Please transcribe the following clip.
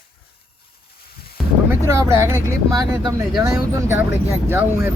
તો મિત્રો, આપણે આગળ ક્લિપમાં આગળ તમને જણાવ્યું હતું ને કે આપણે ક્યાંક જવું છે.